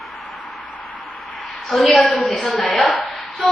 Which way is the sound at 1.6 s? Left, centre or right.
Centre.